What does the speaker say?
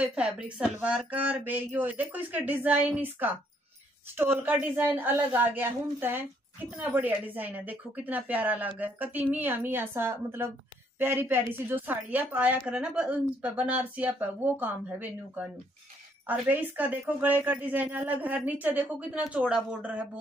Fabric salwar का। और बे यो देखो इसका डिजाइन, इसका स्टोल का डिजाइन अलग आ गया हूं तै, कितना बढ़िया डिजाइन है, देखो कितना प्यारा लगा है, कति मियाँ मियाँ सा, मतलब प्यारी प्यारी सी जो साड़ियां पे आया करे ना, उन पे बनारसिया पे वो काम है वे न्यू का न्यू। और वे इसका देखो गले का डिजाइन अलग है, नीचे देखो कितना चौड़ा बॉर्डर है।